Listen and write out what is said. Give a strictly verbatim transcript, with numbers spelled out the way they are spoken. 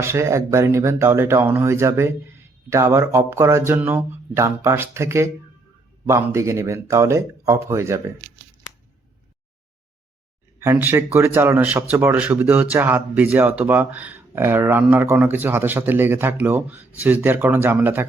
পাশে একবারে নেবেন, তাহলে এটা অন হয়ে যাবে। এটা আবার অফ করার জন্য ডান পাশ থেকে বাম দিকে নেবেন, তাহলে অফ হয়ে যাবে। হ্যান্ডশেক করে চালানোর সবচেয়ে বড় সুবিধা হচ্ছে হাত ভিজে অথবা রান্নার কোনো কিছু হাতের সাথে লেগে থাকলেও সুইচ দেওয়ার কোনো ঝামেলা থাকে।